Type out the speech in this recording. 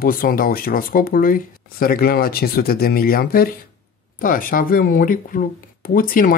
Pus sonda osciloscopului, să reglăm la 500 de miliamperi. Da, și avem un ripple puțin mai